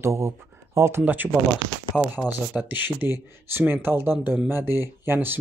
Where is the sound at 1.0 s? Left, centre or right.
Right.